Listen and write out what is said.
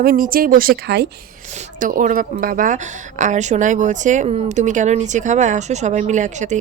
আমি নিচেই বসে খাই। তো ওর বাবা আর সোনাই বলছে তুমি কেন নিচে খাবা, আসো সবাই মিলে একসাথে।